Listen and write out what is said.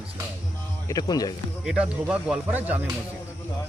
এটা কোন জায়গা? এটা ধোবা গোয়ালপাড়া জামে মসজিদ।